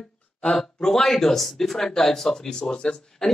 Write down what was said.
provide us different types of resources. And